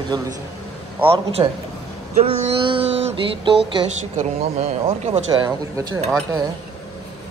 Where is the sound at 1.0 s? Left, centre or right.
Centre.